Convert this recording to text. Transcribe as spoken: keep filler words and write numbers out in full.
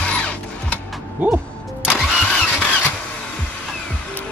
Ooh.